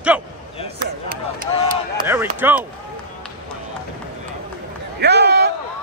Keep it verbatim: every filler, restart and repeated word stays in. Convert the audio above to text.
Go! There we go. Yeah!